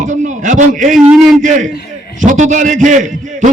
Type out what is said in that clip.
এবং এই ইউনিয়নকে সততা রেখে।